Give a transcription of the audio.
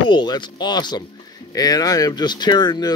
Cool, that's awesome. And I am just tearing this.